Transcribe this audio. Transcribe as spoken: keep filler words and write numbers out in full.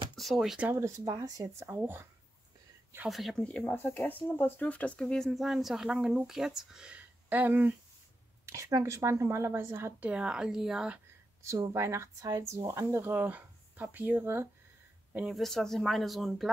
So, ich glaube, das war's jetzt auch. Ich hoffe, ich habe nicht irgendwas vergessen, aber es dürfte es gewesen sein. Ist auch lang genug jetzt. Ähm, ich bin gespannt. Normalerweise hat der Aldi ja zur Weihnachtszeit so andere Papiere. Wenn ihr wisst, was ich meine, so ein Blatt.